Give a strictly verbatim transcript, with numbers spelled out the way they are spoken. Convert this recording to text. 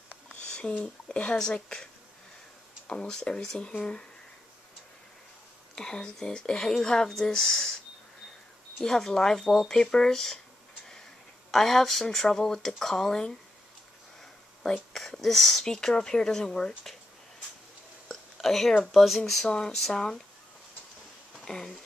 See, it has like almost everything here. It has this. It, you have this. You have live wallpapers. I have some trouble with the calling. Like, this speaker up here doesn't work. I hear a buzzing song sound, and